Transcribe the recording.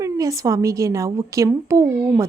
ಸುಬ್ರಹ್ಮಣ್ಯ ಸ್ವಾಮಿಗೆ ನಾವು ಕೆಂಪು ಹೂವು.